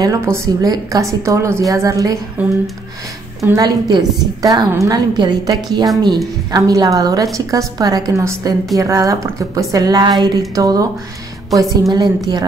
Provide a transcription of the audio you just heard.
En lo posible casi todos los días darle una limpiecita, una limpiadita aquí a mi lavadora, chicas, para que no esté entierrada, porque pues el aire y todo, pues sí me la entierra.